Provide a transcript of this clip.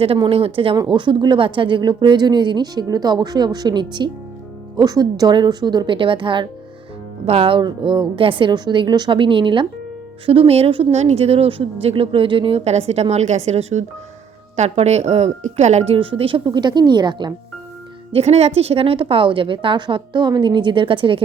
যেটা মনে হচ্ছে, যেমন ওষুধগুলো বাচ্চার যেগুলো প্রয়োজনীয় জিনিস সেগুলো তো অবশ্যই অবশ্যই নিচ্ছি। ওষুধ, জ্বরের ওষুধ, ওর পেটে ব্যথার বা ওর গ্যাসের ওষুধ, এগুলো সবই নিয়ে নিলাম। শুধু মেয়ের ওষুধ নয়, নিজেদেরও ওষুধ যেগুলো প্রয়োজনীয়, প্যারাসিটামল, গ্যাসের ওষুধ, তারপরে একটু অ্যালার্জির ওষুধ, এইসব টুকিটাকি নিয়ে রাখলাম। যেখানে যাচ্ছি সেখানে হয়তো পাওয়াও যাবে, তা সত্ত্বেও আমি নিজেদের কাছে রেখে।